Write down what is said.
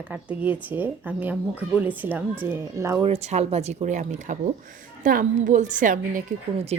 কাটতে গিয়েছে। আমি আম্মুকে বলেছিলাম যে লাউয়ের ছাল ভাজি করে আমি খাবো, তো আম্মু বলছে আমি নাকি কোনো